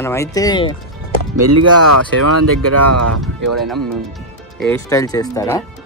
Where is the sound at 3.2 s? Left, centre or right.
Centre.